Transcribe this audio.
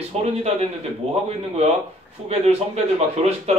서른이 다 됐는데 뭐 하고 있는 거야? 후배들 선배들 막 결혼식 따라.